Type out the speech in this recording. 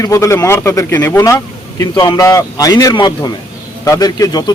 বদলে মার তাদেরকে নেব না, কিন্তু আমরা আইনের মাধ্যমে তাদেরকে যত